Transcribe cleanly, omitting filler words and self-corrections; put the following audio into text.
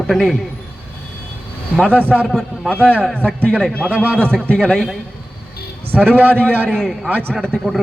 கூட்டணி மத சக்திகளை, மதவாத சக்திகளை சர்வாதிகாரி ஆட்சி நடத்தி கொண்டு.